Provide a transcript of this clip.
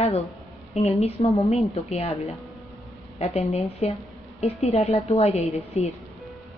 En el mismo momento que habla. La tendencia es tirar la toalla y decir: